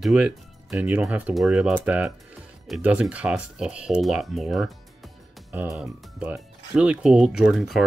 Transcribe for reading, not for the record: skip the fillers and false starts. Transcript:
Do it, and you don't have to worry about that. It doesn't cost a whole lot more. But really cool Jordan card.